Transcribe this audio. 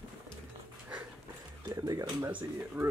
Damn, they got a messy room.